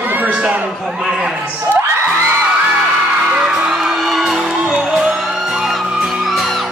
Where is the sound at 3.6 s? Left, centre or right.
Centre.